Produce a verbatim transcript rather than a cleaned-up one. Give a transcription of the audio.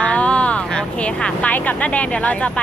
โอเคค่ะ ไปกับน้าแดงเดี๋ยวเราจะไป